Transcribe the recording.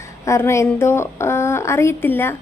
കാരണം എന്തോ അറിയത്തില്ല.